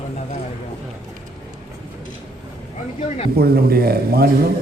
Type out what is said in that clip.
இப்பொழுது நம்முடைய மாநிலம்.